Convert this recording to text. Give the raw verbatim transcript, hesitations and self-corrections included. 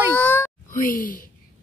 Ui.